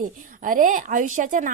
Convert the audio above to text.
अरे आयुष्याच्या.